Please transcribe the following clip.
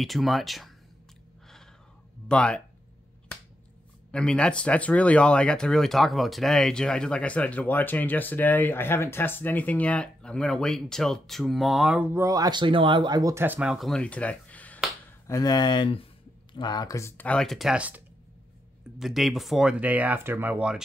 Too much. But I mean, that's really all I got to really talk about today. I did, like I said, I did a water change yesterday. I haven't tested anything yet. I'm gonna wait until tomorrow. Actually, no, I will test my alkalinity today. And then, because I like to test the day before and the day after my water